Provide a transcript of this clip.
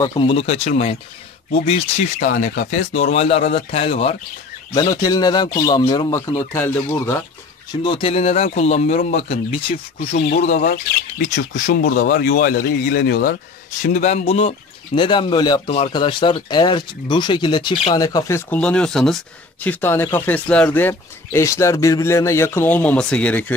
Bakın bunu kaçırmayın. Bu bir çift tane kafes. Normalde arada tel var. Ben o teli neden kullanmıyorum? Bakın o tel de burada. Şimdi o teli neden kullanmıyorum? Bakın bir çift kuşum burada var. Bir çift kuşum burada var. Yuvayla da ilgileniyorlar. Şimdi ben bunu neden böyle yaptım arkadaşlar? Eğer bu şekilde çift tane kafes kullanıyorsanız çift tane kafeslerde eşler birbirlerine yakın olmaması gerekiyor.